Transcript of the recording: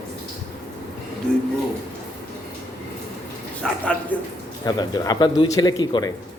দুই বউ, 7-8 জন। 7-8 জন। আপনার দুই ছেলে কি করে?